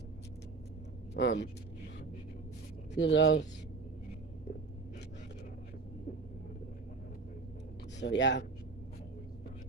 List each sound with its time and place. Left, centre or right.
1.1 s speech: left
2.9 s speech: left
8.0 s speech: left